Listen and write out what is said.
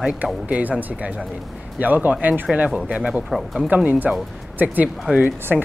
喺舊機身設計上面有一個 entry level 嘅 MacBook Pro，咁今年就直接去升級。